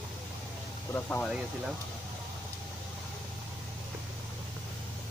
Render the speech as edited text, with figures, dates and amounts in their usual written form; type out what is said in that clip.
পুরো সামারে গেছিলাম।